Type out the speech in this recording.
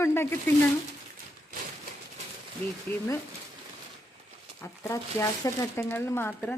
ഉണ്ടാക്കി തിന്നണം. വീട്ടിൽ നിന്ന് അത്ര അത്യാവശ്യ ഘട്ടങ്ങളിൽ മാത്രം.